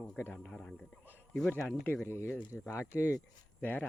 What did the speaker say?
മോൾക്ക് രണ്ടാം റാങ്ക്. ഇവർ രണ്ടുപേര്, ബാക്കി വേറെ.